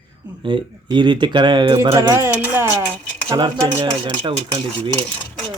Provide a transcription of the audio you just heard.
ಈ ರೀತಿ ಕರೆ ಈ ಥರ ಎಲ್ಲ ಕಲರ್ ಚೇಂಜ್ ಗಂಟ ಹುರ್ಕೊಂಡಿದ್ವಿ.